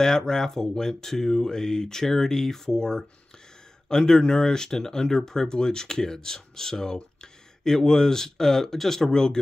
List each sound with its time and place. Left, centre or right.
0.0 s speech: centre
9.1 s speech: left